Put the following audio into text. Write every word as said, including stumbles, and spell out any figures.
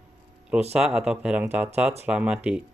rusak atau barang cacat selama di.